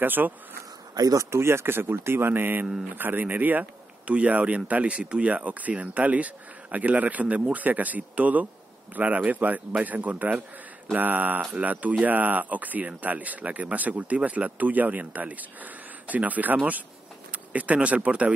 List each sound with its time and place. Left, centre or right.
0.0 s speech: right
0.9 s speech: right
1.3 s speech: right